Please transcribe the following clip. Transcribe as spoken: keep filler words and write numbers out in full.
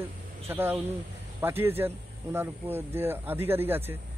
সেটা উনি পাঠিয়েছেন ওনার যে আধিকারিক আছে।